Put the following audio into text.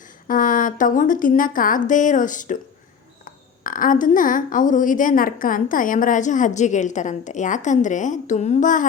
ತಗೊಂಡು ತಿನ್ನೋಕ್ಕಾಗದೇ ಇರೋಷ್ಟು. ಅದನ್ನು ಅವರು ಇದೇ ನರಕ ಅಂತ ಯಮರಾಜ ಅಜ್ಜಿಗೆ ಹೇಳ್ತಾರಂತೆ. ಯಾಕಂದರೆ ತುಂಬ.